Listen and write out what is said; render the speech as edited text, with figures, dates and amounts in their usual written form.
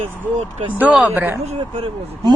Водка, Добре. сигарети. Може, ви перевозите?